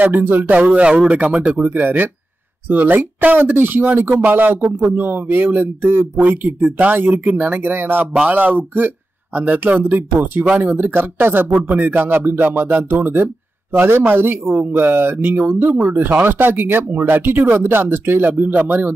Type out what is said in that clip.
அப்படின்னு சொல்லிட்டு அவரோட கமெண்ட்டை கொடுக்குறாரு. ஸோ லைட்டாக வந்துட்டு சிவானிக்கும் பாலாவுக்கும் கொஞ்சம் வேவ் லென்த்து போய்கிட்டு தான் இருக்குன்னு நினைக்கிறேன். ஏன்னா பாலாவுக்கு அந்த இடத்துல வந்துட்டு இப்போ சிவானி வந்துட்டு கரெக்டாக சப்போர்ட் பண்ணியிருக்காங்க அப்படின்ற மாதிரி தான் தோணுது. ஸோ அதே மாதிரி நீங்கள் வந்து உங்களோட ஹானஸ்டாக இருக்கீங்க, உங்களோட அட்டிடியூட் வந்துட்டு அந்த ஸ்டைல் அப்படின்ற மாதிரி வந்து.